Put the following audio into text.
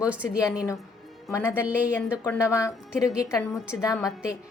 ಅನುಭವಿಸ್ತಿದ್ಯಾ ನೀನು ಮನದಲ್ಲೇ ಎಂದುಕೊಂಡವ ತಿರುಗಿ ಕಣ್ಮುಚ್ಚಿದ ಮತ್ತೆ.